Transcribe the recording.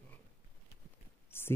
C.